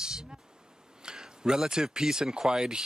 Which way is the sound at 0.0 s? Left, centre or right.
Centre.